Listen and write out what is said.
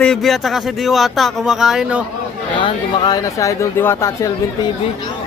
TV at saka si Diwata kumakain, no. Ayan, kumakain na si Idol Diwata at si Elvin TV.